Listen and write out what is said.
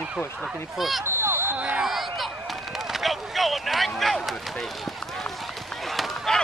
Push, look at him push. Go, go, 9, go! Good feet.